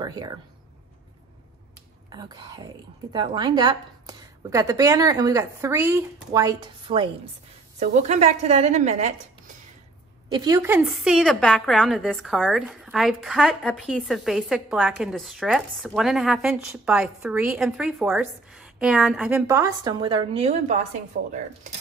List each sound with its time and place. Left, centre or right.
0.0 s speech: centre
2.0 s a woman's voice: centre
10.3 s a woman's voice: centre
21.2 s speech: right